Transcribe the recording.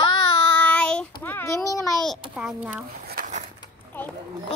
Bye. Give me my bag now. Okay.